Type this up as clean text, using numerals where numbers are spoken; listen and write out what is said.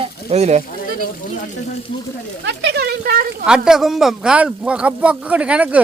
எதுல அட்டை கும்பம் கால் கப்பக்கு கணக்கு.